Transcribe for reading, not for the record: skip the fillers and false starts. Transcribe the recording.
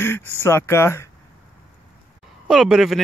Sucker. A little bit of an